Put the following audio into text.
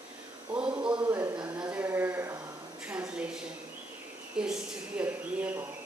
Olu'olu, in another translation, is to be agreeable.